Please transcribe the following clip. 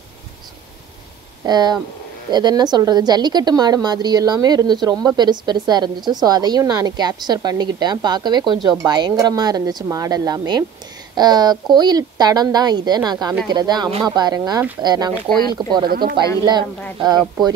இது என்ன சொல்கிறது, ஜல்லிக்கட்டு மாடு மாதிரி எல்லாமே இருந்துச்சு. ரொம்ப பெருசு பெருசாக இருந்துச்சு. ஸோ அதையும் நான் கேப்சர் பண்ணிக்கிட்டேன். பார்க்கவே கொஞ்சம் பயங்கரமாக இருந்துச்சு மாடு எல்லாமே. கோயில் தடம் தான் இது நான் காமிக்கிறது. அம்மா பாருங்கள், நாங்கள் கோயிலுக்கு போகிறதுக்கு பையில் பொரி.